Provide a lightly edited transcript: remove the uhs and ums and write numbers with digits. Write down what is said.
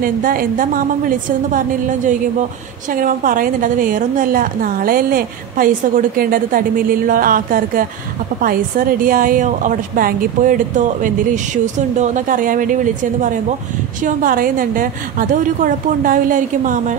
എന്താ മാമൻ വിളിച്ചതെന്ന് പറഞ്ഞില്ലല്ലോ എന്ന് ചോദിക്കുമ്പോൾ ശങ്കരമാമൻ പറയുന്നുണ്ട്, അത് വേറൊന്നുമല്ല, നാളെയല്ലേ പൈസ കൊടുക്കേണ്ടത് തടിമില്ലിലുള്ള ആൾക്കാർക്ക്. അപ്പോൾ പൈസ റെഡിയായോ, അവിടെ ബാങ്കിൽ പോയി എടുത്തോ, എന്തെങ്കിലും ഇഷ്യൂസ് ഉണ്ടോ എന്നൊക്കെ അറിയാൻ വേണ്ടി വിളിച്ചതെന്ന് പറയുമ്പോൾ ശിവൻ പറയുന്നുണ്ട്, അതൊരു കുഴപ്പം ഉണ്ടാവില്ലായിരിക്കും മാമൻ.